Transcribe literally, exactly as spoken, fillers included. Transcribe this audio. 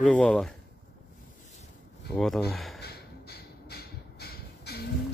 Клевала. Вот она.